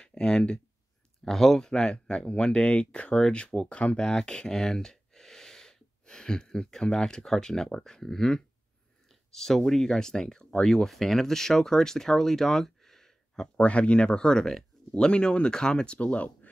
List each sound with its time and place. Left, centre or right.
0.0 s speech: centre
13.6 s speech: left